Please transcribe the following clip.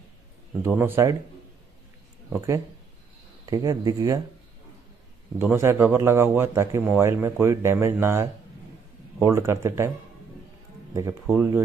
दोनों side. Okay, ठीक है, दिख गया। दोनों साइड रबर लगा हुआ है ताकि मोबाइल में कोई डैमेज ना आए होल्ड करते टाइम। देखिए फुल जो।